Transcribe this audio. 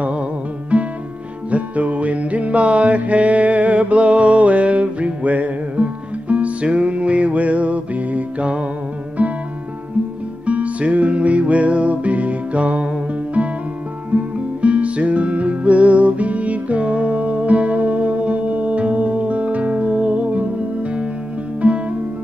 Gone. Let the wind in my hair blow everywhere. Soon we will be gone. Soon we will be gone. Soon we will be gone.